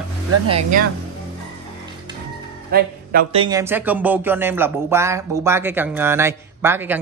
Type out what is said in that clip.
Lên hàng nha. Đây, đầu tiên em sẽ combo cho anh em là bộ ba cây cần này, ba cây cần.